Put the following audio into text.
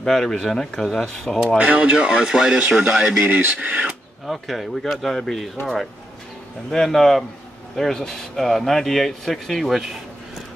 Batteries in it, because that's the whole idea. Arthritis, or diabetes. Okay, we got diabetes. All right. And then there's a 9860, which